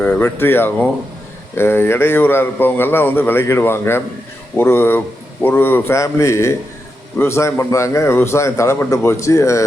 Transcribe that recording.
வெற்றியாகும். இடையூறாக இருப்பவங்கெல்லாம் வந்து விலகிடுவாங்க. ஒரு ஃபேமிலி விவசாயம் பண்ணுறாங்க, விவசாயம் தடைப்பட்டு போச்சு.